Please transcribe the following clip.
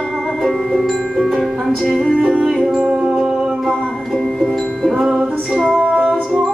Until you're mine, you're the stars.